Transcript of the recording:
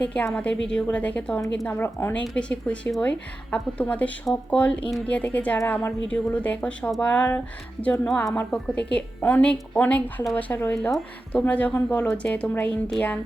থেকে আমাদের ভিডিওগুলো দেখে তখন কিন্তু আমরা অনেক বেশি খুশি হই। আপু, তোমাদের সকল ইন্ডিয়া থেকে যারা আমার ভিডিওগুলো দেখো সবার জন্য আমার পক্ষ থেকে অনেক অনেক ভালোবাসা রইল। তোমরা যখন বলো যে তোমরা ইন্ডিয়ান।